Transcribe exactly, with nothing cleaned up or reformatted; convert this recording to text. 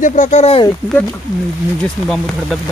जे प्रकार आहे ते बांबू थोडा.